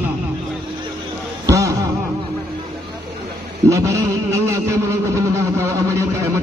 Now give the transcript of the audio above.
Ta labaran Allah kai mu lokacin da za ka kawo amarya ka.